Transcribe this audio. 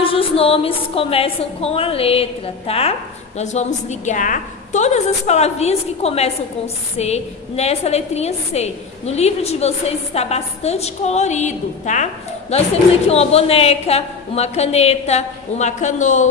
Cujos nomes começam com a letra, tá? Nós vamos ligar todas as palavrinhas que começam com C nessa letrinha C. No livro de vocês está bastante colorido, tá? Nós temos aqui uma boneca, uma caneta, uma canoa.